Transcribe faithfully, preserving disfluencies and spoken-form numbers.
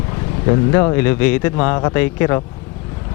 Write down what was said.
Ganda, oh, elevated mga ka-taker oh.